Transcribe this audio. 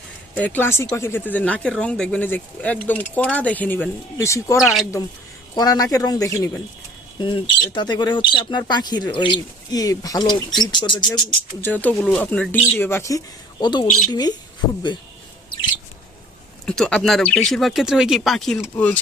Classic পাখির ক্ষেত্রে যে নাকের রং দেখবেন, যে একদম কড়া দেখে নেবেন, বেশি কড়া, একদম কড়া নাকের রং দেখে নেবেন। তাতে করে হচ্ছে আপনার পাখির ওই ভালো ব্রিড করবে, যে যতগুলো আপনার ডিম দিবে পাখি অতগুলো ডিমই ফুটবে। তো আপনার বেশিরভাগ ক্ষেত্রে হয় কি পাখির